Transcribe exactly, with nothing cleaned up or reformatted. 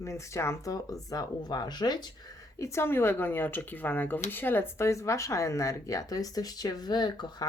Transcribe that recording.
Więc chciałam to zauważyć. I co miłego, nieoczekiwanego? Wisielec, to jest wasza energia, to jesteście wy, kochani.